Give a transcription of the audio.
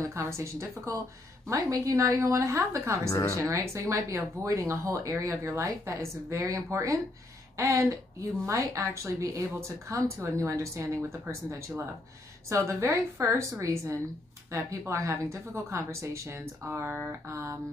The conversation difficult might make you not even want to have the conversation, right? So you might be avoiding a whole area of your life that is very important, and you might actually be able to come to a new understanding with the person that you love. So the very first reason that people are having difficult conversations are